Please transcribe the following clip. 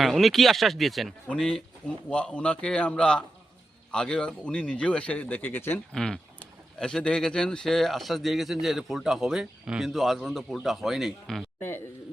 হ্যাঁ, উনি কি আশ্বাস দিয়েছেন? ওনাকে আমরা আগে উনি নিজেও এসে দেখে গেছেন, এসে দেখে গেছেন, সে আশ্বাস দিয়ে গেছেন যে পোলটা হবে, কিন্তু আজ পর্যন্ত পোলটা হয়নি।